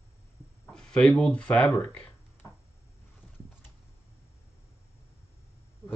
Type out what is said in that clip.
Fabled Fabric.